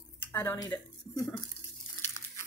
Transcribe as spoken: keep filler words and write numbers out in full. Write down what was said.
I don't eat it.